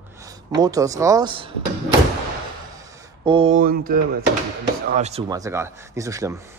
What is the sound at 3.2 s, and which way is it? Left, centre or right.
Speech, centre.